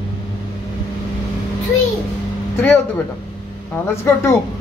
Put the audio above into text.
3. 3 వద్దు బేటా. Let's go 2.